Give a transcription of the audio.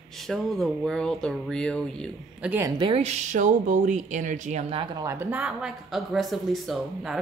Show the world the real you. Again, very showboaty energy. I'm not gonna lie, but not like aggressively so. Not